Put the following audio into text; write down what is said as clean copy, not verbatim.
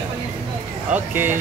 Oke.